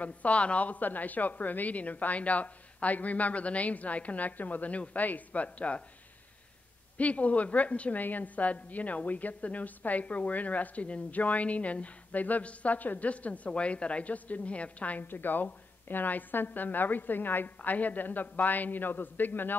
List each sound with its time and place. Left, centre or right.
0.0 s a woman's voice: left
7.0 s a woman's voice: left